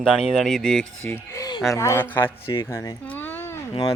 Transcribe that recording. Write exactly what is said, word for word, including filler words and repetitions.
দাঁড়িয়ে দাঁড়িয়ে দেখছি, আর মা খাচ্ছে এখানে।